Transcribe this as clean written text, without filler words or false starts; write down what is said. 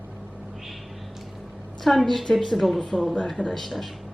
Tam bir tepsi dolusu oldu arkadaşlar.